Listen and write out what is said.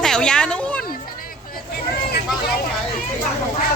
แถวยานู่น